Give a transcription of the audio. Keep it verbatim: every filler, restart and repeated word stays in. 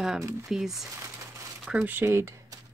Um, these crocheted